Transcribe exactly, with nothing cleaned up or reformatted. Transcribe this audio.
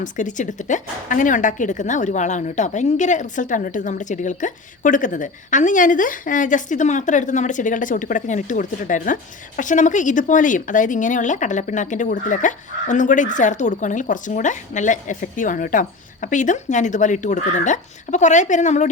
സംസ്കരിച്ചെടുത്തിട്ട് അങ്ങനെ ഉണ്ടാക്കിയെടുക്കുന്ന ഒരു വളമാണ് കേട്ടോ. ഭയങ്കര റിസൾട്ടാണ് കേട്ടോ ഇത് നമ്മുടെ ചെടികൾക്ക് കൊടുക്കുന്നത്. അന്ന് ഞാനിത് ജസ്റ്റ് ഇത് മാത്രം എടുത്ത് നമ്മുടെ ചെടികളുടെ ചോട്ടിക്കൂടൊക്കെ ഞാൻ ഇട്ട് കൊടുത്തിട്ടുണ്ടായിരുന്നു. പക്ഷേ നമുക്ക് ഇതുപോലെയും, അതായത് ഇങ്ങനെയുള്ള കടലപ്പിണ്ണാക്കിന്റെ കൂട്ടത്തിലൊക്കെ ഒന്നും കൂടെ ഇത് ചേർത്ത് കൊടുക്കുകയാണെങ്കിൽ കുറച്ചും കൂടെ നല്ല എഫക്റ്റീവാണ് കേട്ടോ. അപ്പോൾ ഇതും ഞാൻ ഇതുപോലെ ഇട്ട് കൊടുക്കുന്നുണ്ട്. അപ്പോൾ കുറേ പേര് നമ്മളോട്.